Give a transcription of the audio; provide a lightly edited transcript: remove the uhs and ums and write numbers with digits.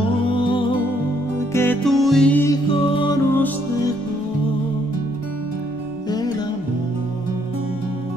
Que tu Hijo nos dejó, el amor.